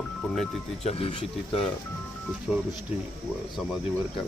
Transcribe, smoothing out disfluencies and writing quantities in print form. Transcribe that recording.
पुण्यतिथीच्या दिवशी तिथं पुष्पवृष्टी व समाधीवर.